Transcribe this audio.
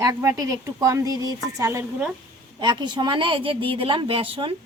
এক বাটির একটু কম দিয়ে দিয়েছি চালের গুঁড়ো। একই সমানে এই যে দিয়ে দিলাম বেসন।